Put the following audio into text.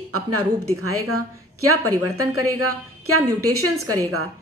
अपना रूप दिखाएगा, क्या परिवर्तन करेगा, क्या म्यूटेशंस करेगा।